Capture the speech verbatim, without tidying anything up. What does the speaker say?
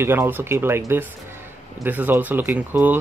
You can also keep like this. This is also looking cool.